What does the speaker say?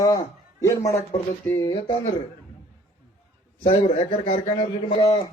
ಏನ್ ಮಾಡಕ್ ಬರ್ತೈತಿ ಅಂತಂದ್ರಿ ಸಾಹೇಬ್ರ. ಯಾಕಂದ್ರೆ ಕಾರ್ಖಾನೆ ಜೊತೆ ಮಗ.